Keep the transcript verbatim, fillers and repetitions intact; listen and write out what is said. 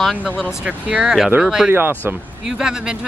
Along the little strip here. Yeah, they were like pretty awesome. You haven't been to